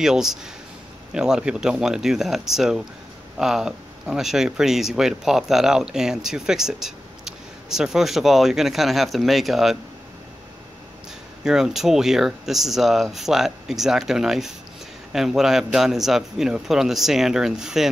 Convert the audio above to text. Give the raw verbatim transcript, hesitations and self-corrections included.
Wheels. You know, a lot of people don't want to do that, so uh, I'm gonna show you a pretty easy way to pop that out and to fix it. So first of all, you're gonna kinda have to make a, your own tool here. This is a flat X-Acto knife, and what I have done is I've you know put on the sander and thin.